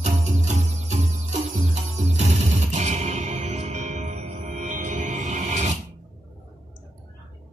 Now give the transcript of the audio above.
(no speech)